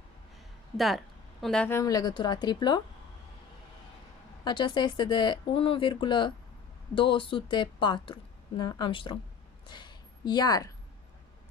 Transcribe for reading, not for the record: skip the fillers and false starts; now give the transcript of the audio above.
Dar unde avem legătura triplă, aceasta este de 1,204, da, Angstrom. Iar